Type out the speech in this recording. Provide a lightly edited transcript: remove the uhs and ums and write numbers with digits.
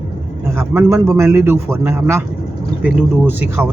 นะครับ มันบ่แม่นฤดูฝนนะครับเนาะ มันเป็นฤดูสิเข้า